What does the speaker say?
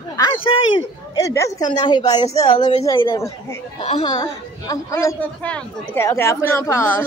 I tell you, it's best to come down here by yourself. Let me tell you that. Okay, I put it on pause.